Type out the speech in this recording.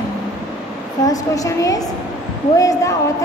First question is, who is the author?